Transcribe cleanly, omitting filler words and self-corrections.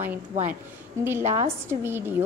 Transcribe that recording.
1. In the last video,